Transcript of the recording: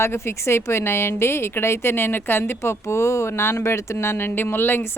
బాగా ఫిక్స్ అయిపోయినాయండి. ఇక్కడైతే నేను కందిపప్పు నానబెడుతున్నానండి. ముల్లంగి.